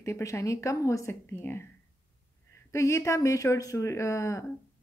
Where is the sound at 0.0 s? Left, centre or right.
Left.